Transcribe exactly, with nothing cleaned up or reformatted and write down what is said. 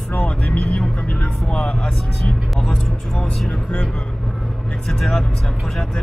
Des millions comme ils le font à, à City, en restructurant aussi le club, et cetera. Donc c'est un projet intéressant.